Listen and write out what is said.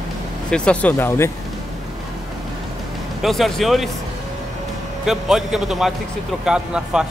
Sensacional, né? Então, senhoras e senhores, óleo de câmbio automático tem que ser trocado na faixa.